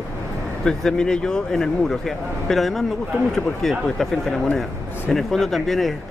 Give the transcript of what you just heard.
Entonces terminé yo en el muro, o sea, pero además me gustó mucho porque está frente a la moneda. En el fondo también es